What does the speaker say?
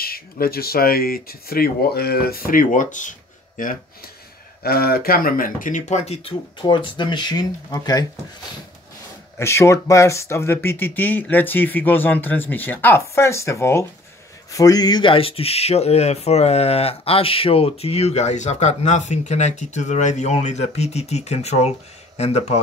Let's just say 3 watts. Yeah. Cameraman, can you point it towards the machine? Okay. A short burst of the PTT. Let's see if it goes on transmission. Ah, first of all, for you guys to show, I show to you guys, I've got nothing connected to the radio, only the PTT control and the power.